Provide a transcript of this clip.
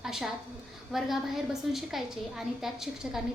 अशात वर्गाबाहेर बसून शिकायचे आणि त्याच शिक्षकांनी.